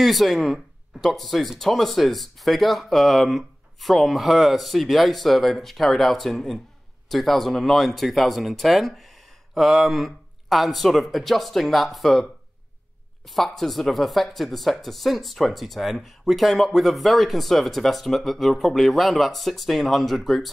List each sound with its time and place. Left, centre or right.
0.0 s speech: centre